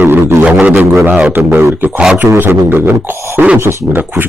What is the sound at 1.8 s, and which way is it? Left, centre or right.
Didgeridoo, right.